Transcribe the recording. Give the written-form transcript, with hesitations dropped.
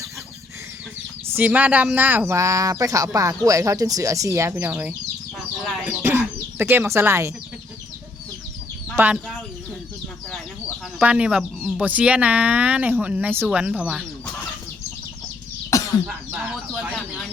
สิมาดำนา เพราะว่าไปเข้าป่ากล้วยเขาจนเสื้อเสียพี่น้องเอ้ย ไปเก็บหมากสะไล ปานนี้ว่าบ่เสียนะ ในสวน เพราะว่า มาโหดสวนเจ้าเนี่ย